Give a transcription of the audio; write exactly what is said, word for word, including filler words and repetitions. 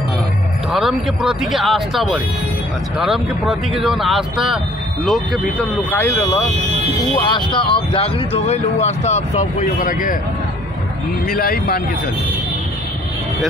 धर्म के प्रति के आस्था बढ़ी। धर्म के प्रति के जौन आस्था लोग के भीतर लुकाइल रहल, उ आस्था अब जागृत हो गई। उ आस्था अब सब कोई ओकरा के मिलाई मान के चली।